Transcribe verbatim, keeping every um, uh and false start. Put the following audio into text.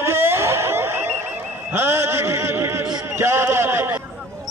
हाँ जी, क्या बात है।